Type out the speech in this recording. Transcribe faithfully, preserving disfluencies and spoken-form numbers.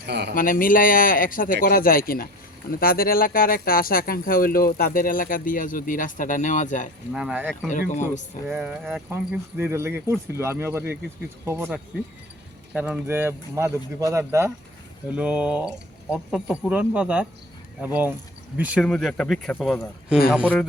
মানে মিলাইয়া একসাথে করা যায় কিনা। মানে তাদের এলাকার একটা আশা আকাঙ্ক্ষা হইলো তাদের এলাকা দিয়া যদি রাস্তাটা নেওয়া যায়। না না, এখন কিন্তু এরকম অবস্থা। এ- এখন কিন্তু যেটা লেগে করছিল, আমি আবার এই কিছু কিছু খবর রাখছি, কারণ যে মাধবদী বাজারটা হলো অত্যন্ত পুরান বাজার এবং বিশ্বের মধ্যে একটা বিখ্যাত বাজার, কাপড়ের।